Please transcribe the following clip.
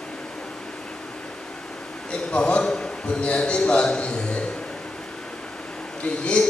एक बहुत बुनियादी बात यह है कि ये।